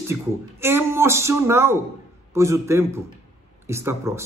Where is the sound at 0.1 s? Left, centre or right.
Centre.